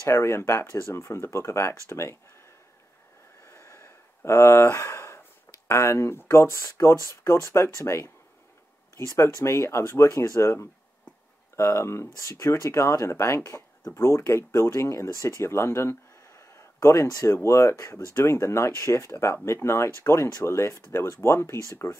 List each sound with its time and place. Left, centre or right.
0.0 s speech: left
3.4 s a sound: left
5.7 s speech: left
9.4 s speech: left